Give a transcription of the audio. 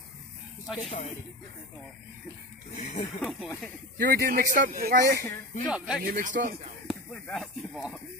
Just already. You were getting mixed up, Wyatt? You get mixed up? Play basketball.